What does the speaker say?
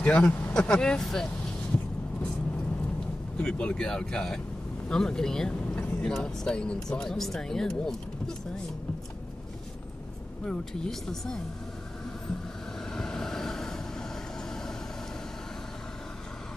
Going. Perfect. Could be bothered to get out of the car, eh? I'm not getting out. No, staying inside. I'm staying in. The warm. I'm staying. We're all too useless, eh?